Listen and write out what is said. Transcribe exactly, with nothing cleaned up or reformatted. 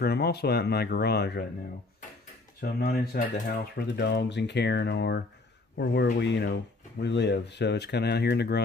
And I'm also out in my garage right now. So I'm not inside the house where the dogs and Karen are, or where we, you know, we live. So it's kinda out here in the garage.